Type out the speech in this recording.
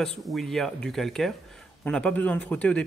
Où il y a du calcaire, on n'a pas besoin de frotter au départ.